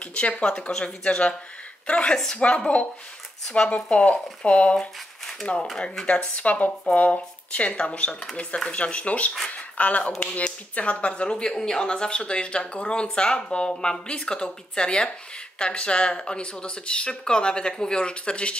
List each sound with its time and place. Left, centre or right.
0.0 s speech: left
4.7 s a sound: centre
6.0 s speech: left